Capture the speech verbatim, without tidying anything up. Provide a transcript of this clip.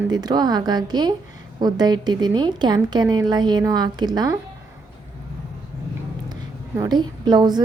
ಅಂದಿದ್ರು, ಹಾಗಾಗಿ ಉದ್ದ ಇಟ್ಟಿದ್ದೀನಿ. Can can ಎಲ್ಲ ಏನೂ ಹಾಕಿಲ್ಲ ನೋಡಿ. ಬ್ಲೌಸು.